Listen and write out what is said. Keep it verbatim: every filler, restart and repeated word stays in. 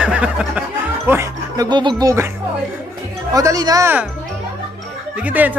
Uy, nagbubugbugan. O, dali na! Sige din.